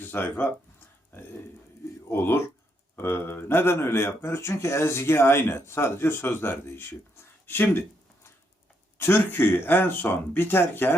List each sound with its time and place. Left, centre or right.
0.0 s speech: left
2.0 s speech: left
9.0 s speech: left